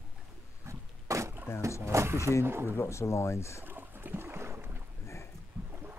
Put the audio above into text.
Downside fishing with lots of lines.